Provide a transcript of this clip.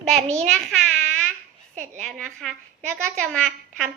แบบนี้นะคะ เสร็จแล้วนะคะ แล้วก็จะมาทำ